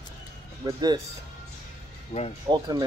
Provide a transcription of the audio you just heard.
With this Right. Ultimate.